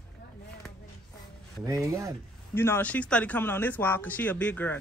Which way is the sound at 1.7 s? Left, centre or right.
Centre.